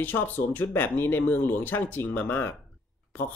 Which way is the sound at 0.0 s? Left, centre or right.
Left.